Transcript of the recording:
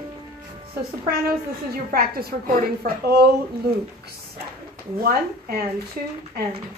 So sopranos, this is your practice recording for O Lux. 1 and 2 and.